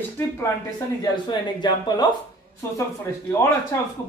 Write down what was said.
Strip plantation is also an example of social forestry. और अच्छा उसको।